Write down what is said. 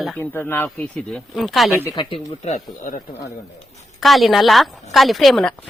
ಅದಕ್ಕಿಂತ ನಾಲ್ಕು ಇಸಿದು ಖಾಲಿ. ಕಟ್ಟಿ ಕಟ್ಟಿ ಬಿಟ್ರೆ ಆಯ್ತು, ರಟ್ಟು ಮಾಡಿಕೊಂಡೆ. ಖಾಲಿನಲ್ಲ, ಖಾಲಿ ಫ್ರೇಮ್ನ.